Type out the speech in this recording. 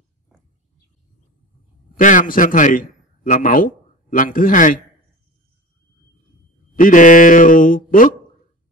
Các em xem thầy làm mẫu lần thứ hai. Đi đều bước.